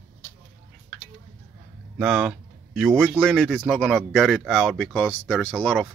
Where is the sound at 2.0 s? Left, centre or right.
Centre.